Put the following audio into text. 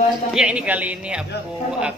Ya, ini kali ini aku